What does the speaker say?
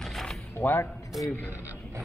Black table.